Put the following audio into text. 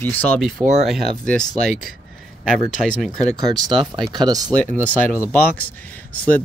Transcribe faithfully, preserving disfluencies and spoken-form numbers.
If you saw before, I have this like advertisement credit card stuff. I cut a slit in the side of the box, slid